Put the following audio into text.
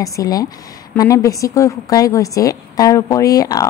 আছিলে, মানে বেছিকৈ শুকাই গৈছে। তাৰ উপৰি।